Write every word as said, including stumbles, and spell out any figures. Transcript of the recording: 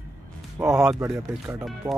बहुत बढ़िया पेच काटा।